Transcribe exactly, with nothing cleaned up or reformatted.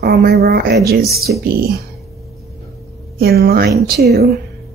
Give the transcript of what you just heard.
All my raw edges to be in line too.